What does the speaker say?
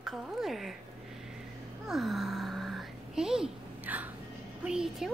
Collar. Aw, hey, what are you doing?